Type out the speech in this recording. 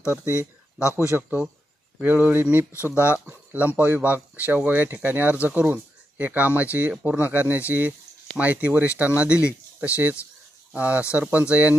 तर ते दाखवू शकतो. वेळोवेळी मी सुद्धा लंपा विभाग शेवगाव या ठिकाणी अर्ज करून हे कामाची पूर्ण करण्याची माहिती वरिष्ठांना दिली. तसेच सरपंच यांनी.